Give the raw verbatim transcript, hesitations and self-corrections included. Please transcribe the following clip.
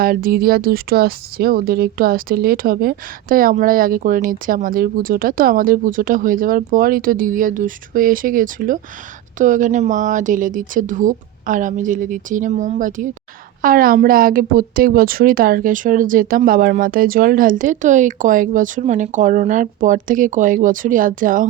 আর দিদি আর দুষ্টু আসছে, ওদের একটু আসতে লেট হবে, তাই আমরাই আগে করে নিচ্ছি আমাদের পুজোটা। তো আমাদের পুজোটা হয়ে যাওয়ার পরই তো দিদি আর দুষ্টু এসে গেছিলো। তো এখানে মা ঢেলে দিচ্ছে ধূপ আর আমি জ্বেলে দিচ্ছি এখানে মোমবাতি। আর আমরা আগে প্রত্যেক বছরই তারকেশ্বরে যেতাম বাবার মাথায় জল ঢালতে। তো এই কয়েক বছর মানে করোনার পর থেকে কয়েক বছরই আর যাওয়া।